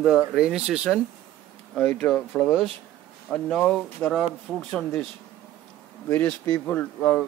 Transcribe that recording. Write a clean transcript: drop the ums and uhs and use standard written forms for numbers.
The rainy season, it flowers, and now there are fruits on this. Various people